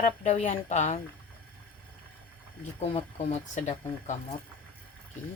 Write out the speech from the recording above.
Sarap daw yan pag gikumot-kumot sa dakong kamot. Okay.